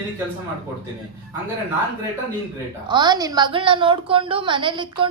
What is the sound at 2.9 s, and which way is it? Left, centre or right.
A woman's voice, centre.